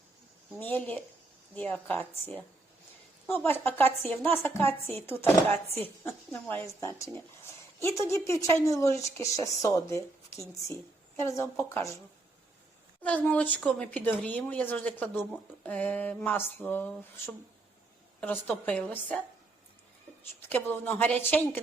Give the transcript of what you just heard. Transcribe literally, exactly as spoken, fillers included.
Miele di акація. Ну, бач, акація в нас акації, тут акації, немає значення. І тоді пів чайної ложечки ще соди в кінці. Я зараз вам покажу. Зараз молочко ми підогріємо. Я завжди кладу е, масло, щоб розтопилося, щоб таке було воно гаряченьке.